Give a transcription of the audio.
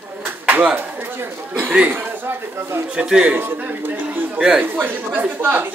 Два, три, четыре, пять.